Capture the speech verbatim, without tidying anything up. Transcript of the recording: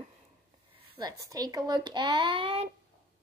Let's take a look at.